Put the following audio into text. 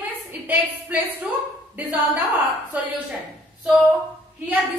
Means it takes place to dissolve the solution. So here this